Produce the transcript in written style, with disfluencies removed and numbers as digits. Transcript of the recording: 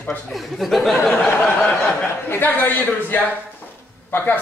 Пошли. Итак, дорогие друзья, пока.